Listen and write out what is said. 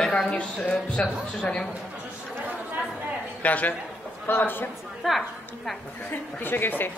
Niż przed strzyżeniem. Piace? Podoba Ci się? Tak. Dice che sì.